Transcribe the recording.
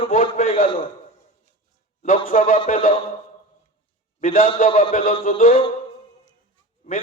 Vote পেয়ে গেল, লোকসভা পেল, বিধানসভা পেল, শুধু।